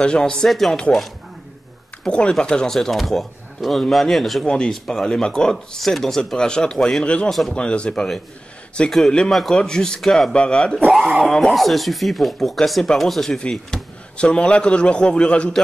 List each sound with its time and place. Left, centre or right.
0.0 s a man's voice: centre
2.0 s a man's voice: centre
7.2 s speech: centre
7.5 s a man's voice: centre
9.3 s speech: centre
9.6 s a man's voice: centre
10.3 s a man's voice: centre